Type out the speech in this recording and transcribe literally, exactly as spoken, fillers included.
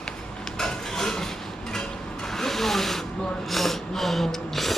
Look, no, no, no, no, no.